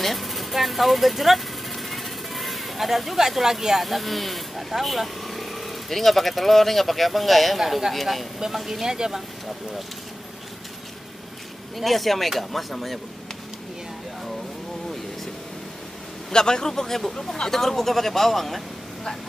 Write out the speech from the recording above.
Ya? Bukan tahu gejrot. Ada juga itu lagi ya, tapi nggak tahu lah. Jadi nggak pakai telur nih, nggak pakai apa nggak ya? Emang udah begini. Memang gini aja, Bang. Lap. Ini dia Asia Megamas namanya, Bu. Iya. Oh iya sih. Nggak pakai kerupuk ya, Bu? Itu kerupuknya pakai bawang kan? Nggak.